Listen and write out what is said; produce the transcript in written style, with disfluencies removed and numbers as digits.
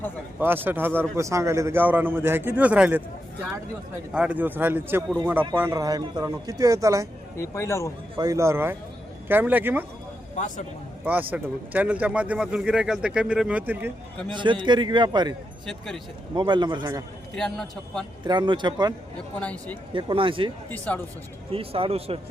65,000 रुपये सांगायले तर गावरानामध्ये आहे. किती दिवस राहिलेत? ते 8 दिवस राहिले. 8 दिवस राहिले. चेपूड उघडा पांढरा आहे मित्रांनो. किती वेळ त्याला आहे? हे पहिला रोड. पहिला रो आहे. काय म्हणल्या किंमत? 65 म्हणून. 65. मग चॅनलच्या माध्यमातून गिरायकाला तर कमी रमी होतील की? कमी रमी. शेतकरी की व्यापारी? शेतकरी, शेतकरी. मोबाईल नंबर सांगा. 9356. 9356. 79. 79. 3068. 3068.